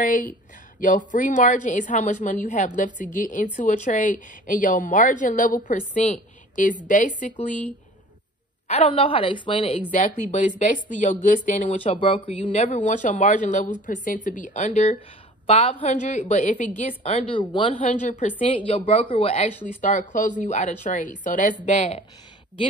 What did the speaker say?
Your free margin is how much money you have left to get into a trade, and your margin level percent is basically, I don't know how to explain it exactly, but it's basically your good standing with your broker. You never want your margin level percent to be under 500, but if it gets under 100%, your broker will actually start closing you out of trade. So that's bad. Get